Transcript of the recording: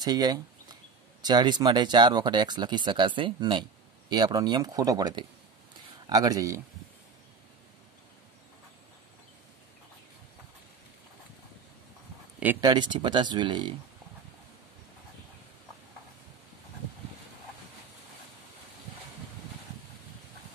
થઈ જાય. 40 માટે 4 વખત એક્સ લખી શકાશે નહીં, એ આપણો નિયમ ખોટો પડે. તે આગળ જઈએ. 41થી 50 જોઈ લઈએ.